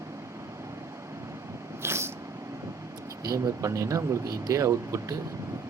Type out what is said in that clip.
இதே மாதிரி பண்ணிங்கன்னா உங்களுக்கு இதே அவுட்புட்டு.